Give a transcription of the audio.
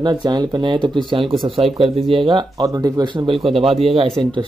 Channel पर नए हैं तो प्लीज़ चैनल को सब्सक्राइब कर दीजिएगा और नोटिफिकेशन बेल को दबा दीजिएगा ऐसे इंटरेस्ट।